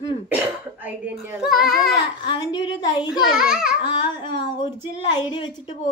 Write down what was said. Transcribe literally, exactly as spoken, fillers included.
Idea തന്നെയാണ്. അപ്പൊ അവന്റെ ഒരു ധൈര്യമല്ലേ ആ original I D വെച്ചിട്ട്.